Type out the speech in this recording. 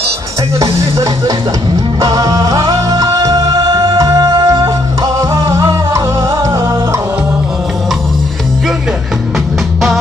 Lisa, Lisa, Lisa. Ah, ah, ah, ah. Goodness.